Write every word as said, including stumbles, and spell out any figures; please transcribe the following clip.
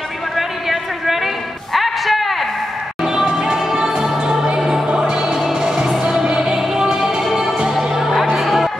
Everyone ready? Dancers ready? Action! Excellent.